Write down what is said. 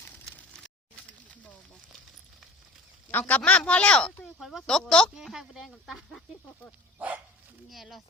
บ่ เอากลับมาพอแล้ว ตก ตก แง่ไข่มดแดงกับตา แง่เรา